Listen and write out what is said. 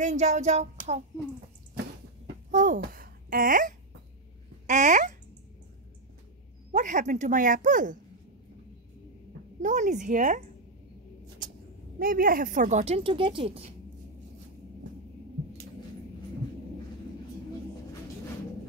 যাও যাও খাও। Oh, eh? Eh? What happened to my apple? No one is here. Maybe I have forgotten to get it.